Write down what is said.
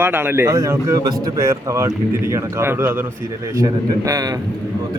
അവാർഡാണല്ലേ? അത് ഞങ്ങൾക്ക് best pair award കിട്ടിയിരിക്കുകയാണ്. കാതോട് കാതോരം സീരിയൽ ഏഷ്യാനെറ്റ്. ഒത്തിരി.